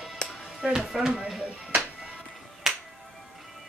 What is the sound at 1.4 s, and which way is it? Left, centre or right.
Music, right.